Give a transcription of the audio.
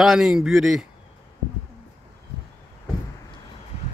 Stunning beauty.